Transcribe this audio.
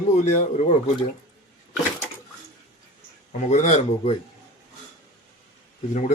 പോവില്ല, ഒരു കുഴപ്പമില്ല. നമുക്കൊരു നേരം പോക്കുമായി. ഇതിനും കൂടി.